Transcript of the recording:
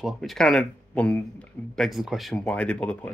Which kind of one begs the question why they bother putting